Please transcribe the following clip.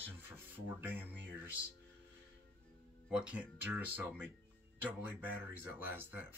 For 4 damn years. Why can't Duracell make AA batteries that last that